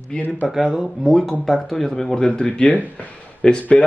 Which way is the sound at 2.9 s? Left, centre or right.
Left.